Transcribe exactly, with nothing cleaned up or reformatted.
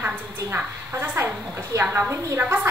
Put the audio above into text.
ทำจริงๆอ่ะเขาจะใส่ผงกระเทียมเราไม่มีเราก็ใส่